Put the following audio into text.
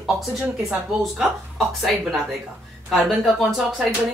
Oxygen के साथ वो उसका ऑक्साइड बना देगा। कार्बन का कौन सा ऑक्साइड बनेगा?